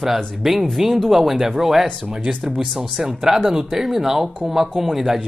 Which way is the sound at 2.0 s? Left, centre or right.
Right.